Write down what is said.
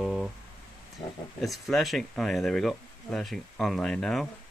It's flashing. Oh yeah, there we go. Flashing online now.